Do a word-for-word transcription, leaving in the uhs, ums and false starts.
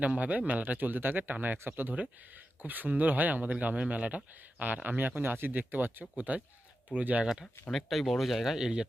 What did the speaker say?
এরমভাবে মেলাটা চলতে থাকে টানা এক সপ্তাহ ধরে। খুব সুন্দর হয় আমাদের গ্রামের মেলাটা। আর আমি এখন আছি, দেখতে পাচ্ছ কোথায়, পুরো জায়গাটা অনেকটাই বড় জায়গা এরিয়াটা।